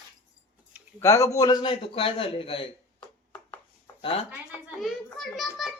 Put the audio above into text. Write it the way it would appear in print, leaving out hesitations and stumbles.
का ग बोलच नाही तू? काय झाले काय? हा? काय नाही झालं.